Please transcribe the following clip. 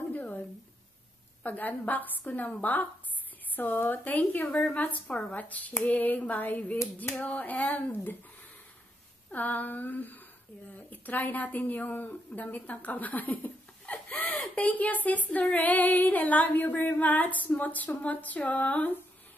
Doon. Pag-unbox ko ng box. So, thank you very much for watching my video and i-try natin yung damit ng kamay. Thank you, Sis Lorraine. I love you very much. Mucho, mucho.